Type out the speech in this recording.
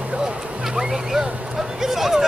Go. Almost there.